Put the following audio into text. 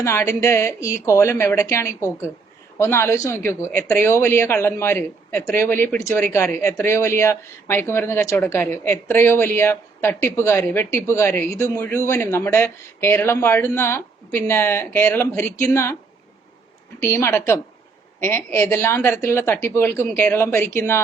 നാടിന്റെ ഈ കോലം എവിടേക്കാണ് ഈ പോക്ക്? ഒന്ന് ആലോചിച്ച് നോക്കി നോക്കൂ. എത്രയോ വലിയ കള്ളന്മാര്, എത്രയോ വലിയ പിടിച്ചുപറിക്കാര്, എത്രയോ വലിയ മയക്കുമരുന്ന് കച്ചവടക്കാര്, എത്രയോ വലിയ തട്ടിപ്പുകാര്, വെട്ടിപ്പുകാര്, ഇത് മുഴുവനും നമ്മുടെ കേരളം വാഴുന്ന, പിന്നെ കേരളം ഭരിക്കുന്ന ടീമടക്കം ഏതെല്ലാം തരത്തിലുള്ള തട്ടിപ്പുകൾക്കും കേരളം ഭരിക്കുന്ന.